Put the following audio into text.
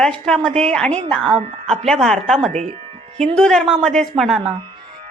महाराष्ट्रामध्ये आणि आपल्या भारतामध्ये हिंदू धर्मामध्येच म्हणा ना.